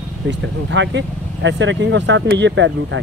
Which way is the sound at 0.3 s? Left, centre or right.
Right.